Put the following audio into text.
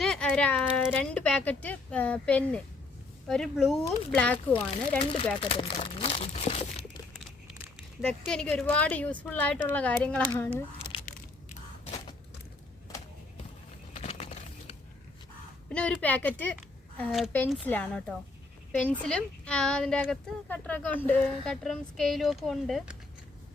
പിന്നെ 2 packet pen, ഒരു ബ്ലൂവും ബ്ലാക്കുമാണ്, 2 പാക്കറ്റ് ഉണ്ടായിരുന്നു. ഇതൊക്കെ എനിക്ക് ഒരുപാട് യൂസ്ഫുൾ ആയിട്ടുള്ള കാര്യങ്ങളാണ്. പിന്നെ ഒരു പാക്കറ്റ് പെൻസിലാണ് കേട്ടോ. പെൻസിലും അതിന്റെ അകത്ത് കട്ടറൊക്കെ ഉണ്ട്, കട്ടറും സ്കെയിലും ഒക്കെ ഉണ്ട്.